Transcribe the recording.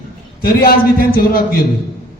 तरी आज मी त्यांच्या विरोधात गेलोय.